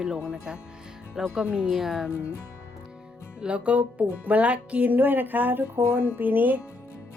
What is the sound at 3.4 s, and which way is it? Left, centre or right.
Speech, right.